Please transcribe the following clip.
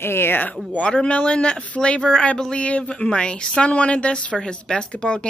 A watermelon flavor, I believe. My son wanted this for his basketball game.